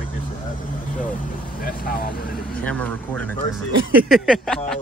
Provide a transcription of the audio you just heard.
Make this shit happen myself. That's how I wanted to be. Camera recording the camera.